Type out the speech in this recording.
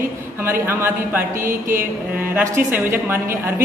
हमारी आम आदमी पार्टी के राष्ट्रीय संयोजक माननीय अरविंद।